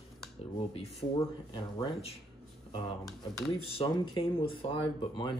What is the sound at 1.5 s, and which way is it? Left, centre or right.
Speech, left.